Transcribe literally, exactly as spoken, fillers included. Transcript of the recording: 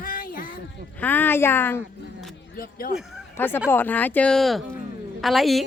ห้าอย่าง ยอดยอด พาสปอร์ตหาเจอ อะไรอีก